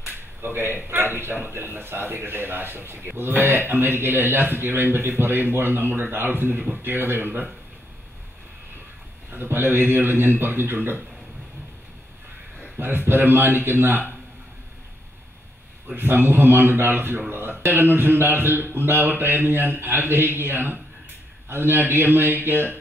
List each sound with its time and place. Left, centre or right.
0.4 s a man's voice: right
9.3 s a man's voice: right
12.7 s a man's voice: right
15.9 s a man's voice: right